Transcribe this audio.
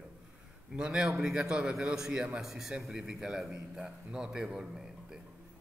Non è obbligatorio che lo sia, ma si semplifica la vita notevolmente.